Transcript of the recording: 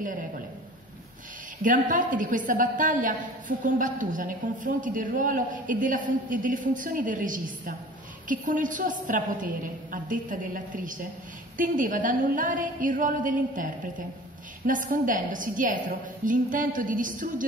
Regole. Gran parte di questa battaglia fu combattuta nei confronti del ruolo e delle funzioni del regista, che con il suo strapotere, a detta dell'attrice, tendeva ad annullare il ruolo dell'interprete, nascondendosi dietro l'intento di distruggere.